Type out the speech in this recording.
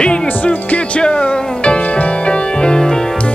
Eating soup kitchen.